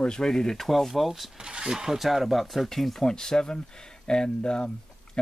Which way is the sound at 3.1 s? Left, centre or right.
Left.